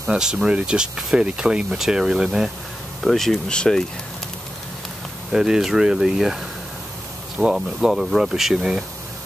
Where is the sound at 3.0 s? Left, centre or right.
Centre.